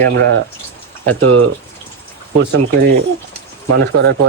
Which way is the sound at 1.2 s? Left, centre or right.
Right.